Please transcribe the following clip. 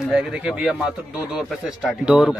मिल जाएगी। देखिए भैया मात्र 2-2 रुपए से स्टार्टिंग होने वाला 2 रुपये।